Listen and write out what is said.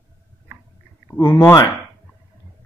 うまい。